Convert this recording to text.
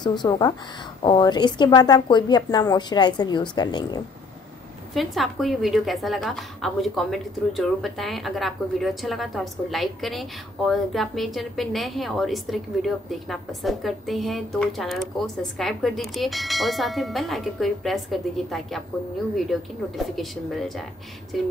महसूस होगा। और इसके बाद आप कोई भी अपना मॉइस्चराइज़र यूज़ कर लेंगे। फ्रेंड्स, आपको ये वीडियो कैसा लगा आप मुझे कमेंट के थ्रू ज़रूर बताएं। अगर आपको वीडियो अच्छा लगा तो आप इसको लाइक करें, और अगर आप मेरे चैनल पे नए हैं और इस तरह की वीडियो आप देखना पसंद करते हैं तो चैनल को सब्सक्राइब कर दीजिए और साथ में बेल आइकन को भी प्रेस कर दीजिए ताकि आपको न्यू वीडियो की नोटिफिकेशन मिल जाए। चलिए।